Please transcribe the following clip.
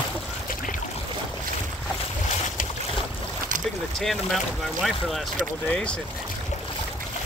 Taking the tandem out with my wife for the last couple of days, and